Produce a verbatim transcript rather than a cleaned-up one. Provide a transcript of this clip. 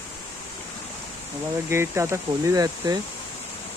बघा, गेट आता खोली आहेत ते.